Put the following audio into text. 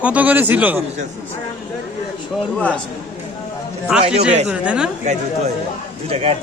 কত করে ছিল? 80 টাকা করে, তাই না?